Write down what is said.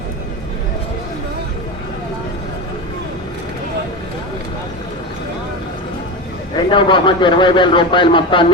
రెండవ బహుమతి 20,000 రూపాయల మొత్తాన్ని.